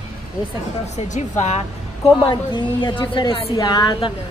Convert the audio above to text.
Esse aqui pra você divar, com manguinha diferenciada.